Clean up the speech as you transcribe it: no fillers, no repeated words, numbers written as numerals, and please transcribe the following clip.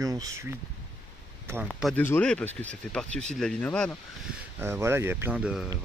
Ensuite, enfin pas désolé parce que ça fait partie aussi de la vie nomade. Voilà, il y a plein de.